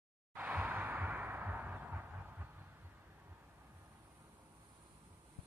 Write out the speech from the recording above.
(no speech)